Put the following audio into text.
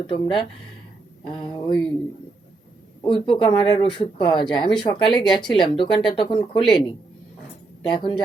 তোমরা, ওই উই পোকা মারার ওষুধ পাওয়া যায়। আমি সকালে গেছিলাম, দোকানটা তখন খোলেনি, তা এখন।